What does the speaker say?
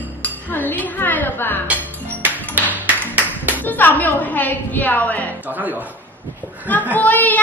很厉害了吧？至少没有黑椒哎。早上有。那不一样。